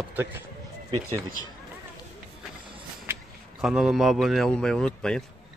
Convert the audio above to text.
Yaptık, bitirdik. Kanalıma abone olmayı unutmayın.